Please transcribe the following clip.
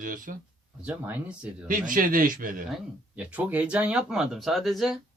Diyorsun. Hocam aynı hissediyorum. Hiçbir şey değişmedi. Aynen. Ya çok heyecan yapmadım. Sadece.